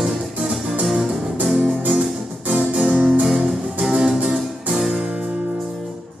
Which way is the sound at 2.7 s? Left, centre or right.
Right.